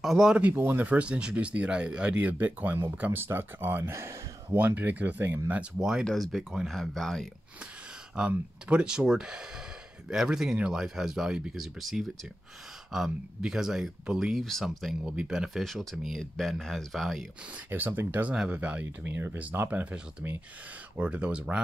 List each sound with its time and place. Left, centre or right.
0.0 s speech: centre
0.6 s speech: right
3.9 s speech: right
4.6 s speech: right
5.8 s speech: centre
6.0 s speech: centre
8.2 s speech: centre
15.0 s speech: centre
15.6 s speech: centre
17.6 s speech: right
19.8 s speech: right